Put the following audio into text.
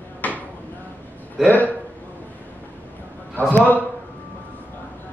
넷, 다섯.